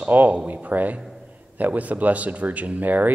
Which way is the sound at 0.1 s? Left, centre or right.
Right.